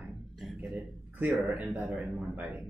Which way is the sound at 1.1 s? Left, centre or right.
Right.